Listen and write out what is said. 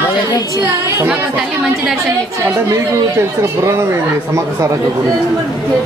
మాకు తల్లి మంచి దర్శనం ఇచ్చింది. అంటే మీకు తెలిసిన పురాణం ఏంది సమ్మక్క సారక్క గురించి?